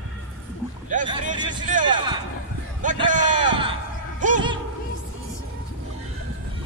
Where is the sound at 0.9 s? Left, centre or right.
Right.